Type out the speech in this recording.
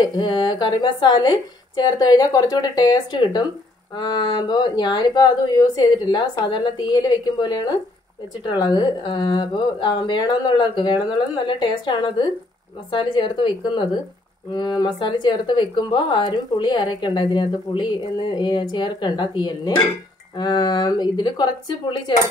കറി മസാല ചേർത്ത് കഴിഞ്ഞാൽ കുറച്ചുകൂടി ടേസ്റ്റ് കിട്ടും. അപ്പോൾ ഞാനിപ്പോൾ അത് യൂസ് ചെയ്തിട്ടില്ല, സാധാരണ തീയൽ വെക്കും പോലെയാണ് വെച്ചിട്ടുള്ളത്. അപ്പോൾ വേണമെന്നുള്ളത് നല്ല ടേസ്റ്റാണത് മസാല ചേർത്ത് വെക്കുന്നത്. മസാല ചേർത്ത് വെക്കുമ്പോൾ ആരും പുളി അരയ്ക്കണ്ട, ഇതിനകത്ത് പുളി എന്ന് ചേർക്കണ്ട തീയലിന്. ഇതിൽ കുറച്ച് പുളി ചേർത്ത്.